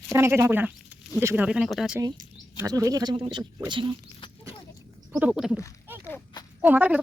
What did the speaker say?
এখানে আমি একটা জমা করি না, নিতে সুবিধা হবে। এখানে কটা আছে? ঘাসগুলো হয়ে গিয়ে ঘাসের মধ্যে মধ্যে সব পড়েছে। ফুটো কোথায় ফুটো? ও মাথা ফেলে।